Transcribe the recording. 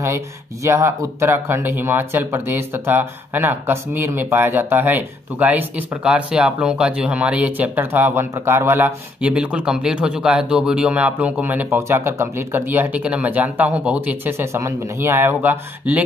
है। यह उत्तराखंड, हिमाचल प्रदेश तथा है ना कश्मीर में पाया जाता है। तो गाइस इस प्रकार से आप लोगों का जो हमारे ये चैप्टर था वन प्रकार वाला, ये बिल्कुल कंप्लीट हो चुका है। दो वीडियो में आप लोगों को मैंने पहुंचाकर कंप्लीट कर दिया है, ठीक है ना। मैं जानता हूं बहुत ही अच्छे से समझ में नहीं आया होगा, लेकिन।